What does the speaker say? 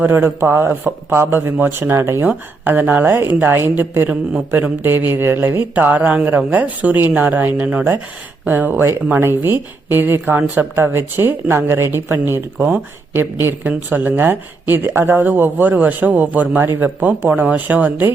அவரோட பாப விமோச்சனம் அடையும். அதனால் இந்த 5 பெரும் முப்பெரும் தேவியர்களை தாராங்கிறவங்க சூரிய நாராயணனோட மனைவி. இது கான்செப்டாக வச்சு நாங்கள் ரெடி பண்ணியிருக்கோம். எப்படி இருக்குன்னு சொல்லுங்கள். இது அதாவது ஒவ்வொரு வருஷம் ஒவ்வொரு மாதிரி வைப்போம். போன வருஷம் வந்து